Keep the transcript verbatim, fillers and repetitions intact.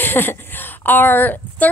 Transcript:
Our third